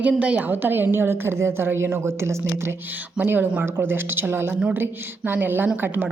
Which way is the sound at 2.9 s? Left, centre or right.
Right.